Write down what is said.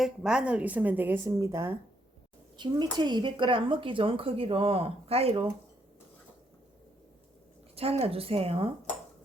마늘 있으면 되겠습니다. 진미채 200g 먹기 좋은 크기로 가위로 잘라주세요.